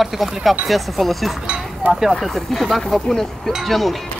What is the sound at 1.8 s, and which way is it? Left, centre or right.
Speech, right.